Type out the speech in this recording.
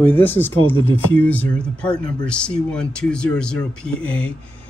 This is called the diffuser. The part number is C1200PA.